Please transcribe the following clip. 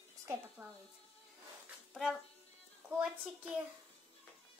Пускай поплавает. Про котики.